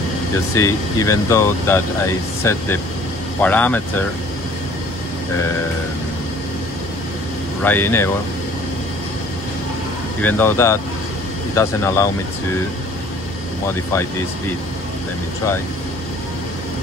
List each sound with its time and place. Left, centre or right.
0.6 s speech: centre
7.6 s speech: centre
10.2 s speech: centre